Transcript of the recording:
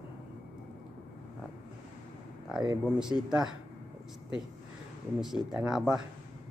At tayo ay bumisita. Bumisita nga ba?